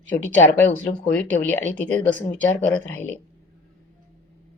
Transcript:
शेवटी चारपाई उचलून खोलीत ठेवली आणि तिथेच बसून विचार करत राहिले.